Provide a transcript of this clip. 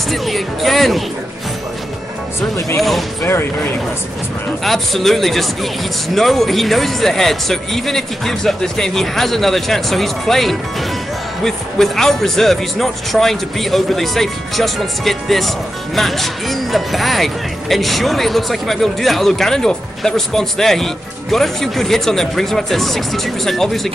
Instantly again. Certainly being very, very aggressive this round. Absolutely, just he knows he's ahead, so even if he gives up this game, he has another chance. So he's playing without reserve. He's not trying to be overly safe. He just wants to get this match in the bag. And surely it looks like he might be able to do that. Although Ganondorf, that response there, he got a few good hits on there, brings him up to 62%. Obviously.